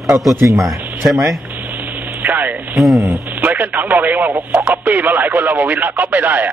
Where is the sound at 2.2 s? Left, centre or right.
Right.